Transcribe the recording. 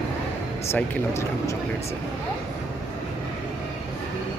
Psychological chocolates.